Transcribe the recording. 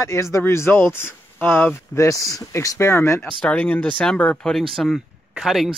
That is the result of this experiment starting in December, putting some cuttings.